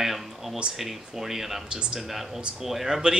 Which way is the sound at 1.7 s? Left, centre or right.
Right.